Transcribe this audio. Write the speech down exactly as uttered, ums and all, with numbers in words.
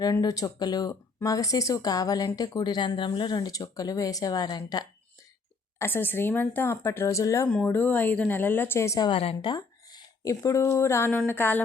రెండు చుక్కలు, మగ శిశువు కావాలంటే కుడి రంధ్రంలో రెండు చుక్కలు వేసేవారంట. అసలు శ్రీమంతం అప్పటి రోజుల్లో మూడు ఐదు నెలల్లో చేసేవారంట. ఇప్పుడు రానున్న కాలం.